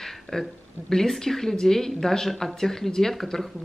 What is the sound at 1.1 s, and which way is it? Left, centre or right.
Speech, centre.